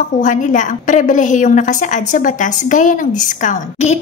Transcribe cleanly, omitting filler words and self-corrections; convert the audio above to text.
Makuha nila ang pribilehiyong nakasaad sa batas gaya ng discount. Giit.